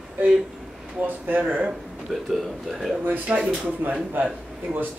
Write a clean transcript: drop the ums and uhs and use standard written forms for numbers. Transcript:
It was better. Better, the head. With slight improvement, but it was.